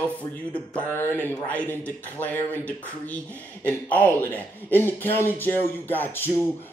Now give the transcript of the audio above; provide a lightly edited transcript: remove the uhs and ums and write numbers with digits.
For you to burn and write and declare and decree and all of that. In the county jail, you got you.